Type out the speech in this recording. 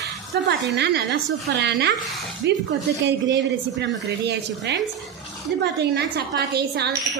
இப்போ பார்த்தீங்கன்னா நல்லா சூப்பரான பீஃப் கொத்துக்கறி கிரேவி ரெசிபி நமக்கு ரெடி ஆயிடுச்சு ஃப்ரெண்ட்ஸ். இது பார்த்தீங்கன்னா சப்பாத்தி சாதத்துக்கு.